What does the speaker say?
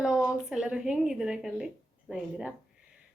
Vlogs. ಎಲ್ಲರೂ ಹೆಂಗಿದ್ದೀರಾ ಕಣ್ರಿ? ಚೆನ್ನಾಗಿದ್ದೀರಾ?